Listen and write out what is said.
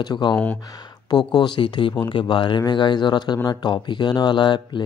चुका हूँ Poco C3 phone के बारे में गाइस। और आज का हमारा टॉपिक रहने वाला है प्ले।